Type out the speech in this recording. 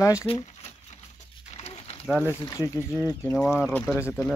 Ashley. Dale su chiqui chiqui, no van a romper ese teléfono.